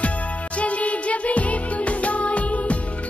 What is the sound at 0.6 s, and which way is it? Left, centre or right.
Music, left.